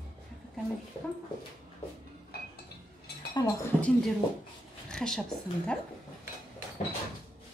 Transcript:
كما قلت لكم. Alors غادي نديرو خشب الصندل.